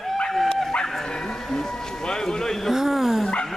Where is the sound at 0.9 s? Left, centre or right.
Centre.